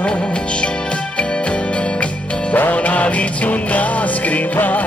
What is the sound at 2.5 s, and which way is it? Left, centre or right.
Music, left.